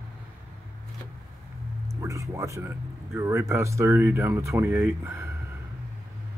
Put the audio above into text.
We're just watching it go right past 30, down to 28.